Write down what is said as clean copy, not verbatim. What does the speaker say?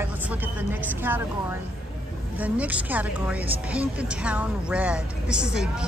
Let's look at the next category. The next category is Paint the Town Red. This is a